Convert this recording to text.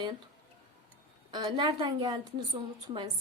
Nereden geldiğinizi unutmayın.